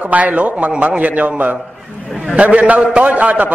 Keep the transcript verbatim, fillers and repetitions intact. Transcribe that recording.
ក្បែរលោកម៉ងម៉ងញាតិញោមមើល ហើយវានៅតូចឲ្យតែ។